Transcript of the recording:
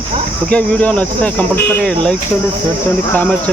Okay, video నచ్చితే compulsory like చేయండి, share చేయండి, కామెంట్ చేయండి.